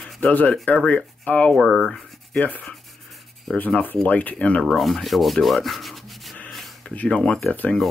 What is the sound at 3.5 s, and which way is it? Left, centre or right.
Speech, centre.